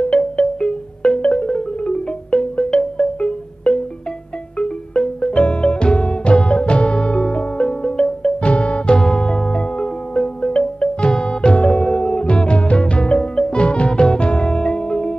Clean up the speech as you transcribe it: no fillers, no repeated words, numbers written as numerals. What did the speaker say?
(no speech)